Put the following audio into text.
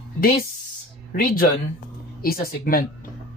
This region is a segment.